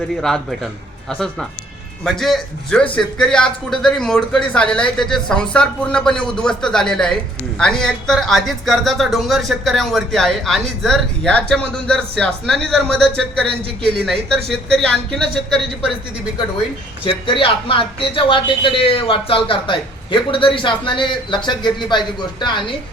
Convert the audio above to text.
तरी राहत भेटन, असंच ना? म्हणजे जो शेतकरी आज कुठेतरी मोडकळीस आलेला आहे, त्याचे संसार पूर्णपणे उद्ध्वस्त झालेला आहे आणि एकतर आधीच कर्जाचा डोंगर शेतकऱ्यांवरती आहे आणि जर ह्याच्यामधून जर शासनाने जर मदत शेतकऱ्यांची केली नाही तर शेतकरी आणखीनच शेतकऱ्याची परिस्थिती बिकट होईल. शेतकरी आत्महत्येच्या वाटेकडे वाटचाल करतायत. हे कुठेतरी शासनाने लक्षात घेतली पाहिजे गोष्ट आणि.